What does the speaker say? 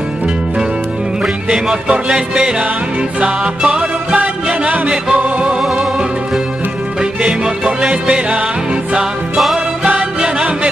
Brindemos por la esperanza, por un mañana mejor. Brindemos por la esperanza, por un mañana mejor.